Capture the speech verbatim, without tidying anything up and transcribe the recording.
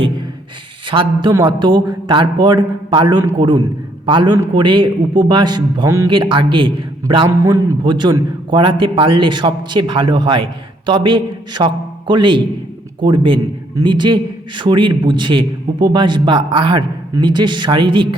সাধ্যমতো তারপর পালন করুন। পালন করে উপবাস ভঙ্গের আগে ব্রাহ্মণ ভোজন করাতে পারলে সবচেয়ে ভালো হয়। তবে সকলেই করবেন নিজের শরীর বুঝে। উপবাস বা আহার নিজের শারীরিক।